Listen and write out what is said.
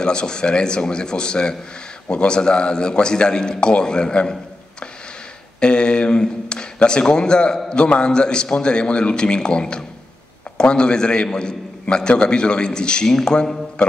Della sofferenza, come se fosse qualcosa quasi da rincorrere. La seconda domanda risponderemo nell'ultimo incontro, quando vedremo Matteo capitolo 25, però.